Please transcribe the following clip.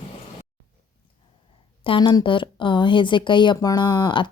त्यानंतर हे जे काही आपण.